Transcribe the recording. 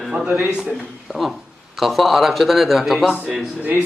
O da reis demek. Tamam. Kafa Arapçada ne demek kafa? Reis. Reis.